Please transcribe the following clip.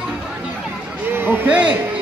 Okay.